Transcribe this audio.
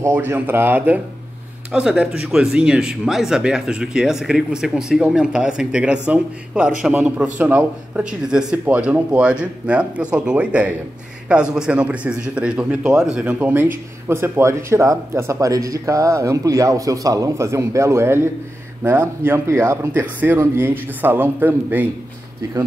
Hall de entrada. Aos adeptos de cozinhas mais abertas do que essa, creio que você consiga aumentar essa integração, claro, chamando um profissional para te dizer se pode ou não pode, né? Eu só dou a ideia. Caso você não precise de 3 dormitórios, eventualmente, você pode tirar essa parede de cá, ampliar o seu salão, fazer um belo L, né? E ampliar para um terceiro ambiente de salão também, ficando